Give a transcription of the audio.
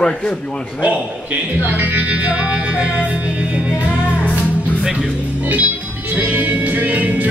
Right there if you want to sit down. Oh, okay. Thank you. Dream, dream,